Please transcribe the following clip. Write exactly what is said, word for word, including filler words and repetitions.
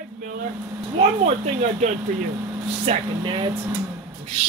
Miller, one more thing I've done for you, sack of nads.